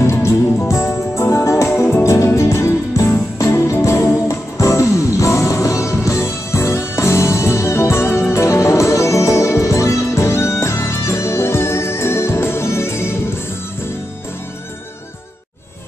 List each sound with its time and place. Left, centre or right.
0.0 s music: left
3.0 s music: left